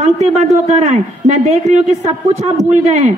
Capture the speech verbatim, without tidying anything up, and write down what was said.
पंक्तिबद्ध होकर आए। मैं देख रही हूँ कि सब कुछ आप भूल गए हैं।